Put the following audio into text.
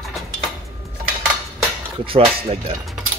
To trust like that.